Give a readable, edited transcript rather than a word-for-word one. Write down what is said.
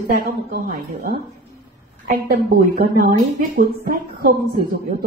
Chúng ta có một câu hỏi nữa. Anh Tâm Bùi có nói viết cuốn sách không sử dụng yếu tố.